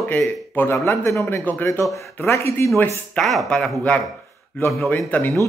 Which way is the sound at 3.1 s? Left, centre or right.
Centre.